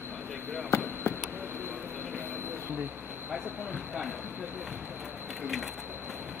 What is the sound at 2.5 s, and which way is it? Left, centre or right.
Vehicle, right.